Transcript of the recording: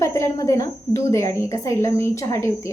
पातेल्यांमध्ये ना दूध आहे आणि एका साईडला मी चहा ठेवते.